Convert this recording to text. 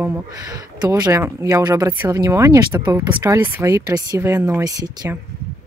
Тоже я уже обратила внимание, что повыпускали свои красивые носики.